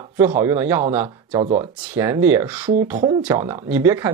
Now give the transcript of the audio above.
最好用的药呢，叫做前列舒通胶囊。你别看。